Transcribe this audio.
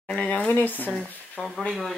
जाऊँगी नहीं, बड़ी हो।